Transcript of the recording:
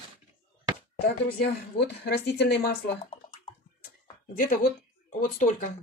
Так, друзья, вот растительное масло. Где-то вот столько.